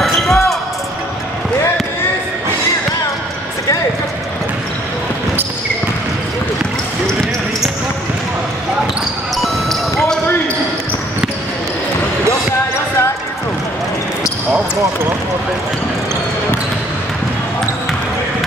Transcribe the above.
Go. Yeah, it is. We here now. It's a game. 4-3. Your side, your side. Oh, I'm going.